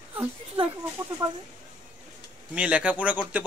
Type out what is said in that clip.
লেখাপড়া করতে পারবে। মেয়ে লেখাপড়া করতে।